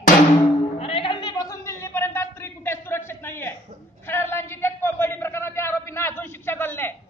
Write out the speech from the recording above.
अरे गल्लीपासून दिल्लीपर्यंत स्त्री कुठे सुरक्षित नाहीये. खैरलांजी ते कोपर्डी प्रकरणातील आरोपींना अजून शिक्षा झाली नाही.